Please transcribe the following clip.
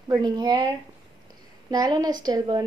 Burning hair. Nylon is still burning.